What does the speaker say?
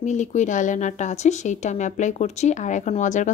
Liquid আইলাইনারটা আছে সেইটা আমি অ্যাপ্লাই করছি। আর এখন মজার।